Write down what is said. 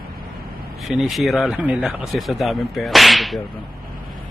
Sinisira lang nila kasi sa daming pera ng gobyerno.